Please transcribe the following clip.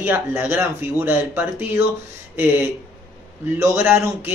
La gran figura del partido, lograron que